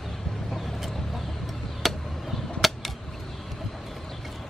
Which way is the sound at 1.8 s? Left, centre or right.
Centre.